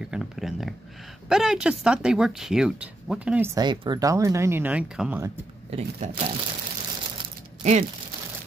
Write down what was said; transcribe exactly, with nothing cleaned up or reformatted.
You're gonna put in there. But I just thought they were cute. What can I say? For a dollar ninety-nine, come on. It ain't that bad. And